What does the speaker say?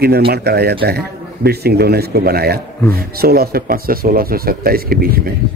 निर्माण कराया जाता है। वीर सिंह देव ने इसको बनाया 1605 से 1627 के बीच में।